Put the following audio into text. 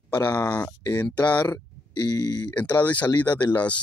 Para entrar y entrada y salida de las